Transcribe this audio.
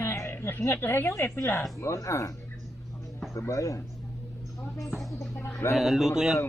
Nasingat talaga eh, pila. Noon ah. Kabayan. Ayan, ang luto niyan.